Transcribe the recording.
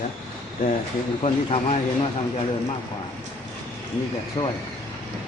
แต่เห็นคนที่ทำให้เห็นว่าทำเจริญมากกว่า นี่จะช่วย